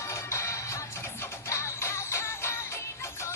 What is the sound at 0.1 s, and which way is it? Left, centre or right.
Music, left.